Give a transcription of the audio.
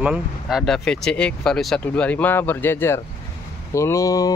Ada VCX Vario 125 berjejer. Ini.